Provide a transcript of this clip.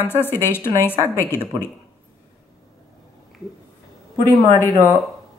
Chances ಇದೆ. ಇಷ್ಟು nice ಆಗಬೇಕಿದು ಪುಡಿ. ಪುಡಿ ಮಾಡಿರೋ.